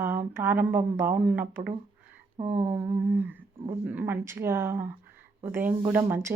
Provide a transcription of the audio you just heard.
ప్రారంభం బాగున్నప్పుడు మంచిగా ఉదయం కూడా మంచిగా.